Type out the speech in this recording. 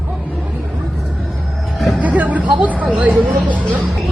그냥 우리 바보짓 한 거야, 이거 롤러코스터는?